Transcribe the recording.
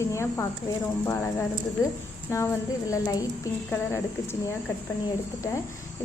ஜினியா பார்க்கவே ரொம்ப அழகாக இருந்தது. நான் வந்து இதில் light pink colour அடுக்கு ஜினியா கட் பண்ணி எடுத்துட்டேன்.